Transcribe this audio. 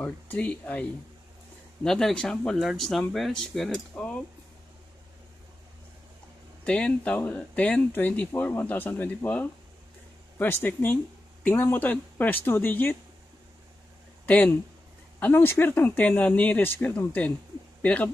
Or 3i. Another example, large number, square root of 10, 10, 24, 1024. First technique, tingnan mo to, first two digit, 10. Anong square root ng 10 na nearest square root ng 10?